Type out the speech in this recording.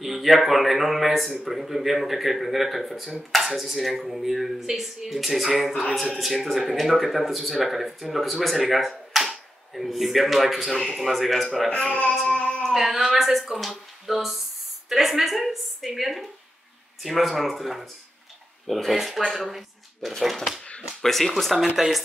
Y ya en un mes, por ejemplo, invierno que hay que prender la calefacción, quizás sí serían como 1000, 600. 1600, 1700, dependiendo qué tanto se use la calefacción. Lo que sube es el gas. En el invierno hay que usar un poco más de gas para la calefacción. Pero nada más es como 2, 3 meses de invierno. Sí, más o menos 3 meses. Perfecto. 3, 4 meses. Perfecto. Pues sí, justamente ahí está.